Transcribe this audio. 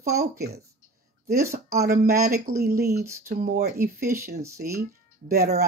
Focus. This automatically leads to more efficiency, better